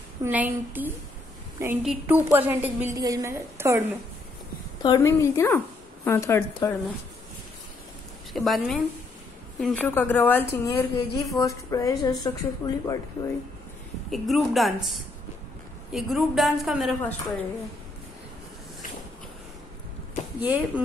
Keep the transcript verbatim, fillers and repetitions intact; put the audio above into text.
Ninety ninety two percentage मिलती है मैं थर्ड में, थर्ड में मिलती ना, हाँ थर्ड थर्ड में। उसके बाद में Inshuk Agarwal senior K G first prize successfully participate. एक ग्रुप डांस, ये ग्रुप डांस का मेरा फर्स्ट प्राइज है। ये।